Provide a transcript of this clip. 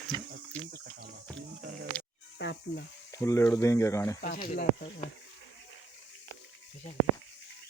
ತಾಪಲ. ಹುಲ್ಲು ಹಿಡ್ದು ಹಿಂಗೆ ಕಾಣಿ. ತಾಪಲ.